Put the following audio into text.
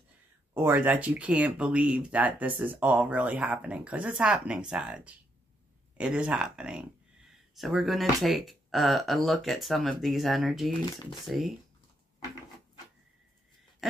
Or that you can't believe that this is all really happening. Because it's happening, Sag. It is happening. So we're going to take a look at some of these energies and see. And